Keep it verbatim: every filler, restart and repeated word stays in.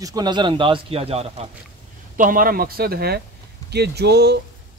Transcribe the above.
जिसको नज़रअंदाज किया जा रहा है। तो हमारा मकसद है कि जो।